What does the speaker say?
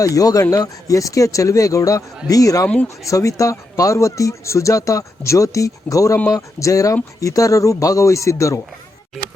Yoganna, SK Chaluvegowda, B Ramu, Savita, Parvathi, Sujatha, Jyothi, Gowramma, Jayaram ಇತರರು ಭಾಗವಹಿಸಿದ್ದರು.